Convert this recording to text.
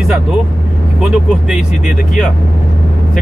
E quando eu cortei esse dedo aqui, ó, você